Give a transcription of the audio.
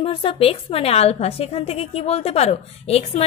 Inverse of x মানে alpha. সেখান থেকে কি বলতে পারো? এক্স মানে।